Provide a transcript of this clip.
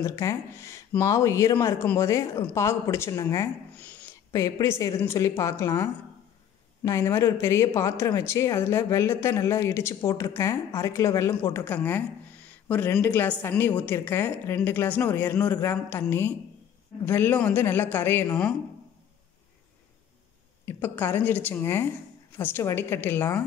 வந்திருக்கேன். மாவு ஈரமாக இருக்கும்போதே பாகு பிடிச்சிடணுங்க. இப்போ எப்படி செய்கிறதுன்னு சொல்லி பார்க்கலாம். நான் இந்த மாதிரி ஒரு பெரிய பாத்திரம் வச்சு அதில் வெல்லத்தை நல்லா இடித்து போட்டிருக்கேன். 1/2 கிலோ வெல்லம் போட்டிருக்கேங்க. ஒரு 2 கிளாஸ் தண்ணி ஊற்றிருக்கேன். 2 கிளாஸ்னால் ஒரு 200 கிராம் தண்ணி. வெல்லம் வந்து நல்லா கரையணும். இப்போ கரைஞ்சிடுச்சுங்க. ஃபஸ்ட்டு வடிகட்டிடலாம்.